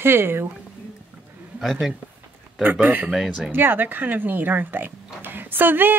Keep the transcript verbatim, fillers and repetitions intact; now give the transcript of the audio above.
Who? I think they're both amazing. Yeah, they're kind of neat, aren't they? So then.